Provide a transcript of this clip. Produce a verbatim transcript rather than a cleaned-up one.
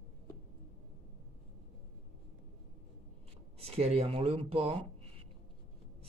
Schiariamole un po'.